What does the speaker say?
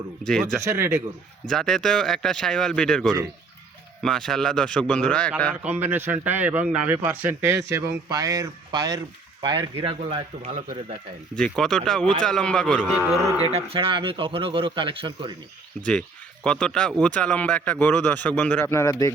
জি, 25-এর ready গরু। যাতে তো একটা সাইওয়াল বিডের গরু। মাশাআল্লাহ দর্শক বন্ধুরা, একটা কালার কম্বিনেশনটা এবং নাভি পার্সেন্টেজ এবং পায়ের পায়ের পায়ের গিরাগুলা একটু ভালো করে দেখায়। জি, কতটা উঁচা লম্বা গরু। গরুর গেটআপ ছাড়া আমি কখনো গরু কালেকশন করিনি। জি, কতটা উঁচা লম্বা একটা গরু দর্শক বন্ধুরা আপনারা।